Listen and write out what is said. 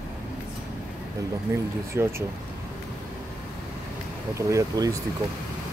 Del 2018, otro día turístico.